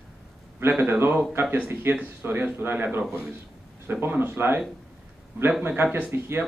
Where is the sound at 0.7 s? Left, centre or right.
Right.